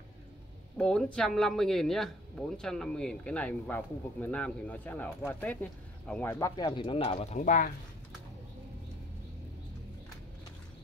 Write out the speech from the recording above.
450.000 nhá, 450.000. Cái này vào khu vực miền Nam thì nó sẽ là hoa Tết nhé. Ở ngoài Bắc em thì nó nở vào tháng 3.